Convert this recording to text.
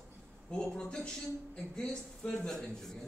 هو protection against further injury. يعني.